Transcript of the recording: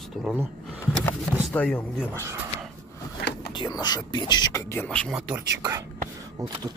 В сторону. Достаем, где наша печечка, где наш моторчик. Вот тут.